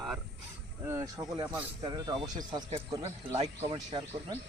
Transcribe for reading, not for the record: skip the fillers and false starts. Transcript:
আর সকলে আমার চ্যানেলটা অবশ্যই সাবস্ক্রাইব করবেন, like comment share করবেন।